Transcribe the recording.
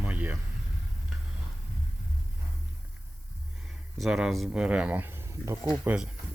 Моє. Зараз зберемо докупи.